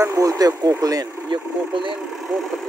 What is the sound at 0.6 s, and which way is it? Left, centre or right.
Speech, right.